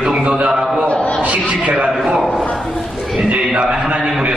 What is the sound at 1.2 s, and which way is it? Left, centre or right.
Speech, right.